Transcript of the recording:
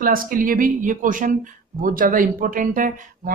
Class के लिए भी ये क्वेश्चन बहुत ज़्यादा इंपॉर्टेंट है।